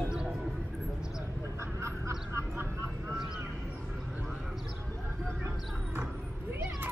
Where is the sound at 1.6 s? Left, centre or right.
Right.